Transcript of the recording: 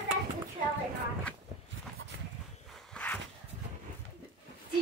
That's the trailer.